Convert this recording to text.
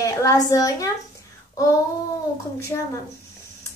Lasanha ou, como que chama?